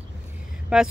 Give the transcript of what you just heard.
Mas.